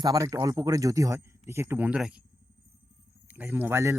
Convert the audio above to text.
আবার একটু অল্প করে জ্যোতি হয়, দেখি একটু বন্ধ রাখি। গাইস মোবাইলের।